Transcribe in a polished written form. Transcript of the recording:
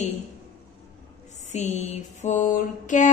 C for cat.